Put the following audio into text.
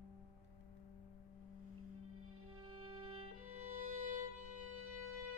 (no speech)